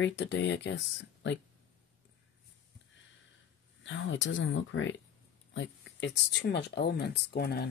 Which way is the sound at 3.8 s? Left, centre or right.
Left.